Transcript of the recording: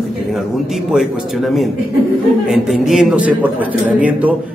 Que tienen algún tipo de cuestionamiento, entendiéndose por cuestionamiento.